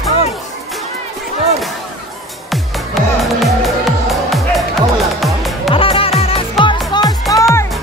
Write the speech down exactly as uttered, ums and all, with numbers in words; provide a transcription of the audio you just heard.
Score! Score! Oh, wala to? Ara, ara, ara, ara. Score, score, score!